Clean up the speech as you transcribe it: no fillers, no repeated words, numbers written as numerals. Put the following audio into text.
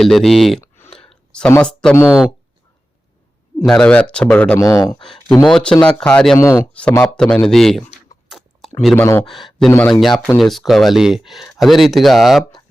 వెళ్ళిరి. సమస్తము నెరవేర్చబడము, విమోచన కార్యము సమాప్తమైనది. దీన్ని మనం జ్ఞాపకం చేసుకోవాలి. అదే రీతిగా.